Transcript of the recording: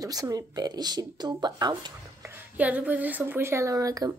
Trebuie să-mi perii și după, iar după trebuie să-mi pun și ala una că.